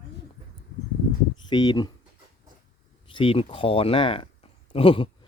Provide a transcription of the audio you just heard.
ซีนคอหน้า